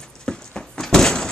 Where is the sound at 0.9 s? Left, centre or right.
Centre.